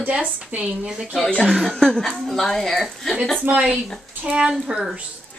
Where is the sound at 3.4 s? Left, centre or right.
Right.